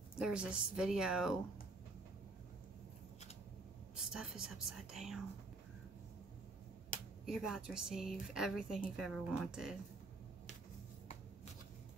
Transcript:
There's this video. Stuff is upside down. You're about to receive everything you've ever wanted.